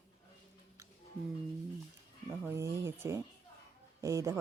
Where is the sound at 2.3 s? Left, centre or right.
Centre.